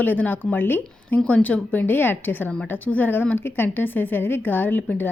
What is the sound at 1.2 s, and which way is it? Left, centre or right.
Speech, left.